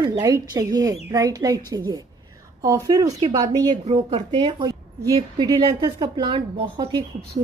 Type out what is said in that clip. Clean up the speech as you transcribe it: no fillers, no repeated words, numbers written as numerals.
Light चाहिए, bright light चाहिए, और फिर उसके बाद में ये ग्रो करते हैं। और ये पीडिलैंथस का प्लांट बहुत ही खूबसूरत।